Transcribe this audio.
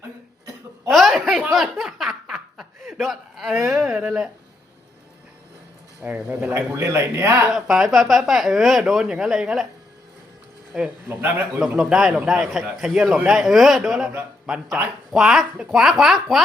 เอ้ย โดนเออนั่นแหละ เออไม่เป็นไร ไอ้กูเล่นอะไรเนี่ย ไปไปไปไปเออโดนอย่างนั้นแหละอย่างนั้นแหละ เออ หลบได้ไหม หลบได้หลบได้ขยื่นหลบได้เออโดนแล้วมันจับขวาขวาขวาขวา